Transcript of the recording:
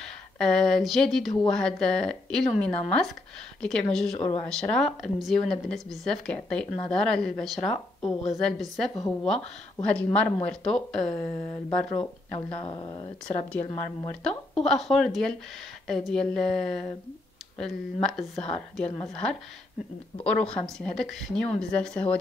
الجديد هو هذا Illumina masque اللي كيعمل 2.10 اورو، مزيونه بنات بزاف، كيعطي نضاره للبشره وغزال بزاف هو. وهذا ال Mar Muerto، البارو اولا التراب ديال ال Mar Muerto، واخر ديال الماء الزهر ديال المزهر بأورو 50. هذاك فنيون بزاف هو.